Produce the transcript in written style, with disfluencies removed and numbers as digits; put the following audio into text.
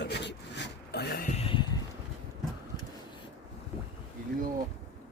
Ay ay. Geliyor.